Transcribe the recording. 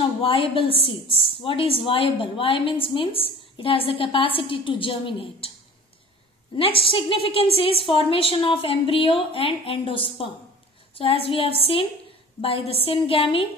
Of viable seeds. What is viable? Viable means it has the capacity to germinate. Next significance is formation of embryo and endosperm. So as we have seen by the syngamy,